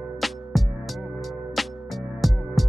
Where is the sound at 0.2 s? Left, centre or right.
Centre.